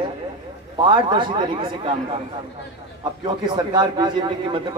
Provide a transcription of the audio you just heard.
पारदर्शी तरीके से काम करें। अब क्योंकि सरकार बीजेपी की मध्य।